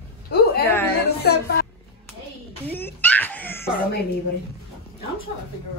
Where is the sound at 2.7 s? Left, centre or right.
Centre.